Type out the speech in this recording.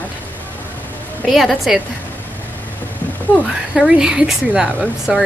But yeah, that's it. Oh, that really makes me laugh. I'm sorry.